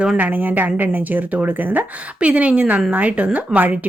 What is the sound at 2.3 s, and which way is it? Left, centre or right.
Speech, right.